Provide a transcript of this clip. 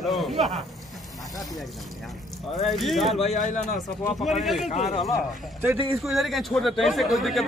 अरे विशाल भाई आइला ना सपवा पकड़े कहां रहला? ठीक ठीक, इसको इधर ही कहीं छोड़ देते हैं, इससे कोई दिक्कत।